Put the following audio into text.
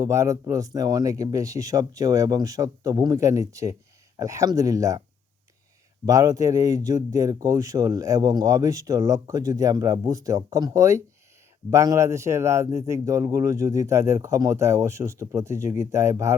ভারত প্রশ্নে অনেক বেশি সবচেয়ে এবং সত্য ভূমিকা নিচ্ছে। আলহামদুলিল্লাহ। ভারতের এই যুদ্ধের কৌশল এবং অভীষ্ট লক্ষ্য যদি আমরা বুঝতে অক্ষম হই, বাংলাদেশের রাজনৈতিক দলগুলো যদি তাদের ক্ষমতায় অসুস্থ প্রতিযোগিতায় ভারত।